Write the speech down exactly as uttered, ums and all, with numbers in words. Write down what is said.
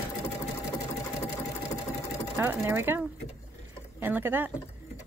Oh, and there we go. And look at that.